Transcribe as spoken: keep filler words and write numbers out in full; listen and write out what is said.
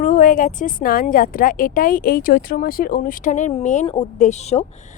শুরু হয়ে গেছে স্নান যাত্রা। এটাই এই চৈত্র মাসের অনুষ্ঠানের মেন উদ্দেশ্য।